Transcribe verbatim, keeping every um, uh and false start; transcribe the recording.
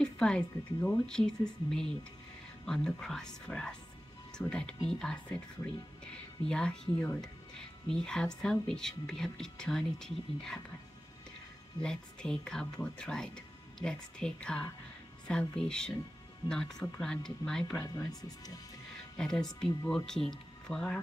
Sacrifice that Lord Jesus made on the cross for us so that we are set free, we are healed, we have salvation, we have eternity in heaven. Let's take our birthright. Let's take our salvation not for granted, my brother and sister. Let us be working for our